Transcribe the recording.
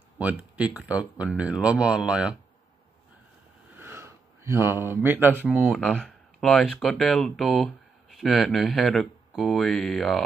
Mut TikTok on nyt lomalla ja mitäs muuta, laiskoteltu, syönyt herkkuja. Ja.